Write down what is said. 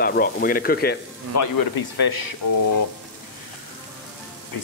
That rock, and we're going to cook it like you would a piece of fish or a piece